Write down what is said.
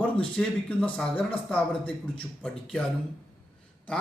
അവർ നിക്ഷേപിക്കുന്ന സഹകരണ സ്ഥാപനത്തെക്കുറിച്ച് പഠിക്കാനും.